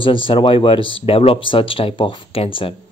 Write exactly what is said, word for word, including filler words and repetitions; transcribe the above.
Survivors develop such type of cancer.